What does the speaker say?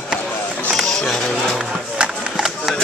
Shadow Realm.